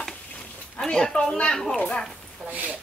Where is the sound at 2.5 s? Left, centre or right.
Right.